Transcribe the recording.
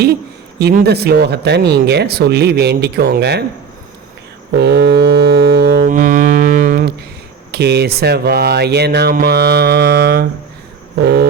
இந்த ஸ்லோகத்தை நீங்கள் சொல்லி வேண்டிக்கோங்க. ஓம் கேசவாய நம.